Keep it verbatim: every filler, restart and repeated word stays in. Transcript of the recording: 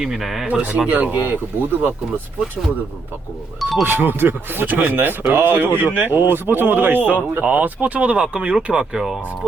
느낌이네. 잘 더 신기한 만들어. 게 그 모드 바꾸면 스포츠 모드 좀 바꿔봐봐요. 스포츠 모드. 스포츠가 있나요? 아, 여기 있네. 오, 스포츠 모드가 있어. 아, 스포츠 모드 바꾸면 이렇게 바뀌어요.